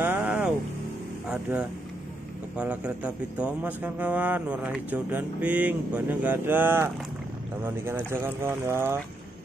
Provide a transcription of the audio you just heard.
Wow, ada kepala kereta api Thomas kawan-kawan, warna hijau dan pink, bannya nggak ada. Kita mandikan aja kawan-kawan ya.